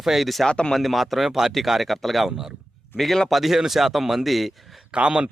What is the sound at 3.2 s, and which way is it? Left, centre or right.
A man's voice, centre.